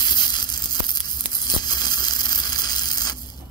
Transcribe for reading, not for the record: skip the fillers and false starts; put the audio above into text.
(no speech)